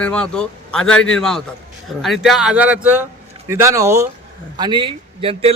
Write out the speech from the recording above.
निर्माण होतो, आजारी निर्माण होतात आणि त्या आजाराचं निदान व्हावं आणि जनतेला.